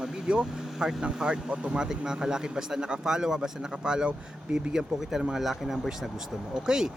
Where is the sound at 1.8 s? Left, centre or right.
Centre.